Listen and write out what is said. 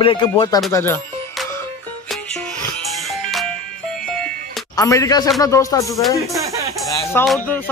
Breakup हुआ ताजा ताजा। अमेरिका से अपना दोस्त आ चुका है, साउथ।